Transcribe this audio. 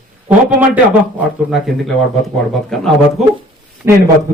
కోపం అంటే అబ్బా వాడుతూ నాకు ఎందుకులే, వాడు బతుకు వాడు బతుక, నా బతుకు నేను బతుకు.